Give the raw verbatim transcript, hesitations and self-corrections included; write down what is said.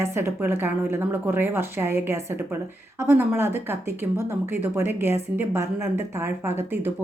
Gas അടുപ്പുകൾ കാണുമല്ലോ, നമ്മൾ കുറേ വർഷമായ ഗ്യാസ് അടുപ്പുകൾ. അപ്പോൾ നമ്മളത് കത്തിക്കുമ്പോൾ നമുക്ക് ഇതുപോലെ ഗ്യാസിന്റെ ബർണറിന്റെ താഴ്ഭാഗത്ത് ഇതുപോലെ.